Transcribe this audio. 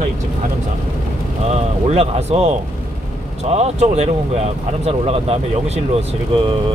있지, 관음사. 올라가서 저쪽으로 내려온 거야. 관음사로 올라간 다음에 영실로 슬금.